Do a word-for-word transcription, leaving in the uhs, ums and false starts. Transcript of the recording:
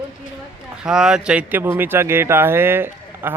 हा चैत्यभूमीचा गेट आहे. हा.